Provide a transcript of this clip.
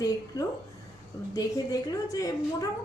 দেখলো, দেখে দেখলো যে মোটামুটি।